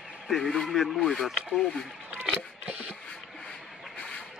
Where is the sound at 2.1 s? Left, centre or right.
Right.